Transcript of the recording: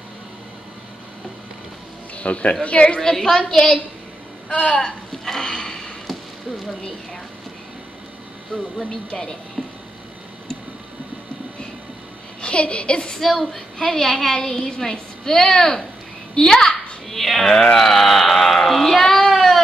Okay. Here's the pumpkin. Ooh, let me here. Ooh, let me get it. It's so heavy I had to use my spoon. Yuck! Yeah. Yeah.